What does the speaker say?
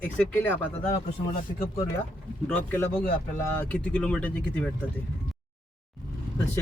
Accept केले आपण. आता जाऊया, कस्टमरला पिकअप करूया, ड्रॉप केला, बघूया आपल्याला किती किलोमीटरचे किती भेटतात ते. तर.